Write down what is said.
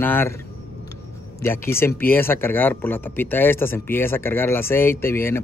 De aquí se empieza a cargar por la tapita esta, se empieza a cargar el aceite, viene.